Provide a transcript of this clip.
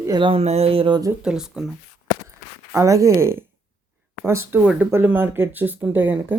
ఎలా ఉన్నాయో ఈరోజు తెలుసుకుందాం. అలాగే ఫస్ట్ వడ్డిపల్లి మార్కెట్ చూసుకుంటే కనుక.